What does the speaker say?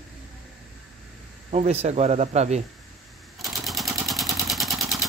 Vamos ver se agora dá pra ver.